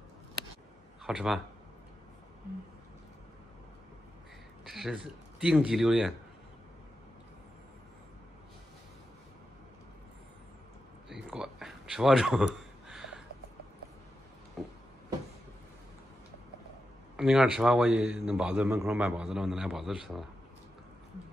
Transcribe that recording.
好吃吧？这是顶级榴莲。哎，过吃饱之后，你看吃完我也弄包子，门口卖包子了，我弄俩包子吃了。